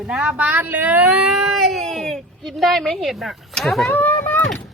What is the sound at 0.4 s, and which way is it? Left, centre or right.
Speech, right.